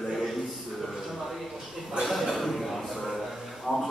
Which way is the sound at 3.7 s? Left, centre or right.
Centre.